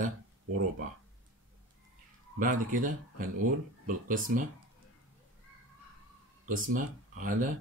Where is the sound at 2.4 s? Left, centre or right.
Right.